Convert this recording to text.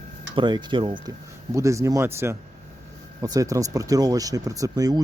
Проєктировки. Буде зніматися оцей транспортировочний прицепний.